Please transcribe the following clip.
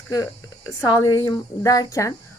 Sağlayayım derken.